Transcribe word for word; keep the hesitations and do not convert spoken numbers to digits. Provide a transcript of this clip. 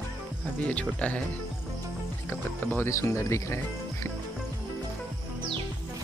अभी ये छोटा है, इसका पत्ता बहुत ही सुंदर दिख रहा है।